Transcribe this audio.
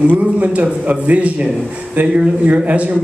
Movement of vision, that you're as you're